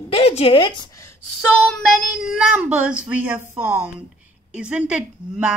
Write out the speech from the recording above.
Digits, so many numbers we have formed. Isn't it